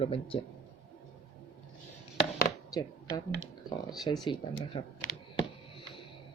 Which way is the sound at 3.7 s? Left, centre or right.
Centre.